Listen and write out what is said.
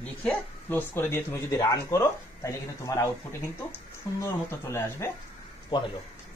লিখে ক্লোজ করে দিয়ে তুমি যদি রান করো, তাহলে কিন্তু তোমার আউটপুটে কিন্তু সুন্দর মতো চলে আসবে 15।